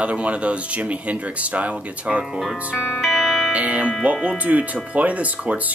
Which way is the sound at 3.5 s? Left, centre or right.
Right.